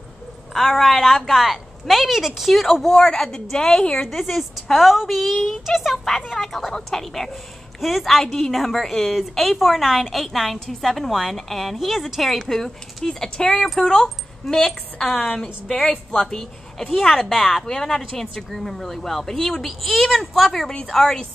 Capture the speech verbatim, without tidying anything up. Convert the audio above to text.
All right, I've got maybe the cute award of the day here. This is Toby, just so fuzzy like a little teddy bear. His I D number is A four nine eight nine two seven one, and he is a Terry Poo. He's a terrier poodle mix. Um, he's very fluffy. If he had a bath, we haven't had a chance to groom him really well, but he would be even fluffier, but he's already